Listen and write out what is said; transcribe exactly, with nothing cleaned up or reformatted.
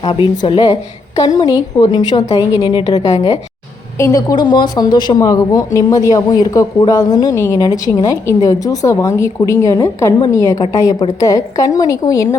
அப்படின்னு சொல்ல கண்மணி ஒரு நிமிஷம் தயங்கி நின்றுட்டு இருக்காங்க. இந்த குடும்பம் சந்தோஷமாகவும் நிம்மதியாகவும் இருக்கக்கூடாதுன்னு நீங்கள் நினச்சிங்கன்னா இந்த ஜூஸை வாங்கி குடிங்கன்னு கண்மணியை கட்டாயப்படுத்த கண்மணிக்கும் என்ன.